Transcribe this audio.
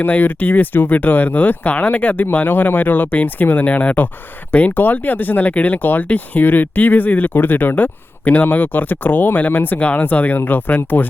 ഈ ഒരു TVS Jupiter വരുന്നത്. കാണാനൊക്കെ അതിമനോഹരമായിട്ടുള്ള പെയിൻറ്റ് സ്കീം തന്നെയാണ് കേട്ടോ. പെയിൻറ്റ് ക്വാളിറ്റി അത്യാവശ്യം നല്ല കിടിലൻ ക്വാളിറ്റി ഈ ഒരു TVS ഇതിൽ കൊടുത്തിട്ടുണ്ട്. പിന്നെ നമുക്ക് കുറച്ച് ക്രോം എലമെൻസും കാണാൻ സാധിക്കുന്നുണ്ടോ ഫ്രണ്ട് പോർഷൻ.